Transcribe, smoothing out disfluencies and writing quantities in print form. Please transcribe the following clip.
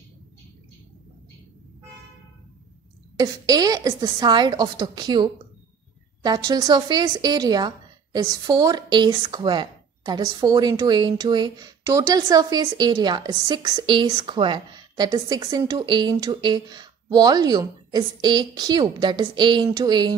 If A is the side of the cube, lateral surface area is 4A square, that is 4 into A into A. Total surface area is 6A square, that is 6 into A into A. Volume is A cube, that is A into A.